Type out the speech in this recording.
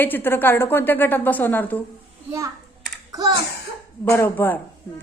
हे चित्र कार्ड कोणत्या गटात बसवणार तू? या ख. बरोबर.